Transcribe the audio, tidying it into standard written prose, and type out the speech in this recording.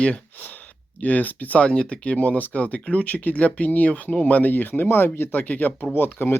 Спеціальні такі, можна сказати, ключики для пінів. Ну, у мене їх немає, так як я проводками.